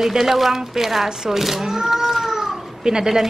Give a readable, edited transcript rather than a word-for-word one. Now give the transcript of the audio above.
Dalawang peraso yung pinadala ni